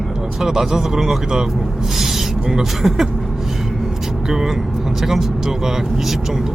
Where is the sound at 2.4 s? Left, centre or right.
Centre.